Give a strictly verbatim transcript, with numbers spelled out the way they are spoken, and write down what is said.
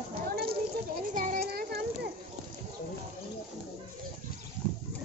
नीचे भेजे जा रहे हैं शाम से।